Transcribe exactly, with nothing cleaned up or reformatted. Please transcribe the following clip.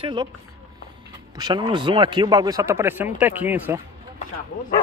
É louco. Puxando no zoom aqui, o bagulho só tá parecendo um tequinho só.